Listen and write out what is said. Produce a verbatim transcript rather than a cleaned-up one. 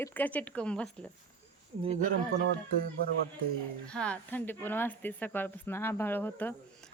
इतकं चिटकून बसलं. मी गरम पण वाटतंय, बरं वाटतंय. हा, थंडी पण वाजते. सकाळपासून आभाळ होतं.